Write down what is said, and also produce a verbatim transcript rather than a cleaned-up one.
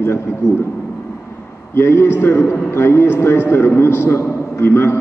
Y la figura. Y ahí está, ahí está esta hermosa imagen.